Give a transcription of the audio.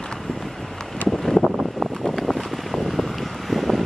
(no speech)